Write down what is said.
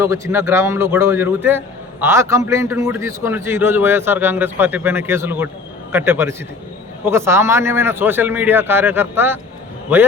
ఒక చిన్న గ్రామంలో గొడవ జరిగితే ఆ కంప్లైంట్ను కూడా తీసుకొని వచ్చి ఈరోజు వైఎస్ఆర్ కాంగ్రెస్ పార్టీ పైన కేసులు కట్టే పరిస్థితి. ఒక సామాన్యమైన సోషల్ మీడియా కార్యకర్త.